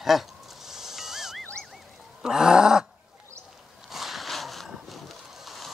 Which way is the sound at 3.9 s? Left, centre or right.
Centre.